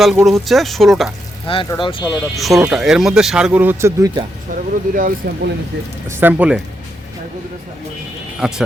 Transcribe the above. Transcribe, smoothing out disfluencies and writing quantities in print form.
Total গরু হচ্ছে 16টা। হ্যাঁ, টোটাল 16টা। 16টা, এর মধ্যে ষাঁড় গরু হচ্ছে দুইটা। ষাঁড় গরু দুইটা হল স্যাম্পলে নিচে। স্যাম্পলে। ষাঁড় গরু দুটো স্যাম্পল। আচ্ছা।